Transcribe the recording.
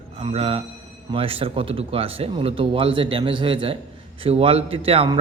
আমরা ময়েশ্চার কতটুকু আছে, মূলত ওয়াল যে ড্যামেজ হয়ে যায় সেই ওয়ালটিতে আমরা।